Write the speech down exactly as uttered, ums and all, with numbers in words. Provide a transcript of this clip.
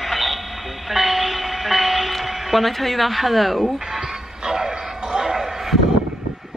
When I tell you that hello.